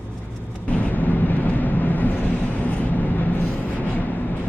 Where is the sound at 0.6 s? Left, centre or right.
Left.